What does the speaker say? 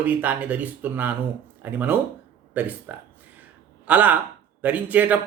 యజ్ఞోపవీతాన్ని ధరిస్తున్నాను అని మనం ధరిస్తారు. అలా ధరించేటప్పుడు.